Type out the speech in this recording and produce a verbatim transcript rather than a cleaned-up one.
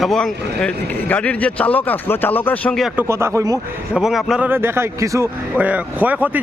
এবং এ, গাড়ির যে চালক আসলো, চালকের সঙ্গে একটু কথা কইমু এবং আপনারা দেখাই কিছু এ, ক্ষয়ক্ষতি।